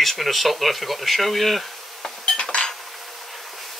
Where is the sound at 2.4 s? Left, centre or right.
Centre.